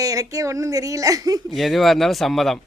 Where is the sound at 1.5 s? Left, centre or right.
Centre.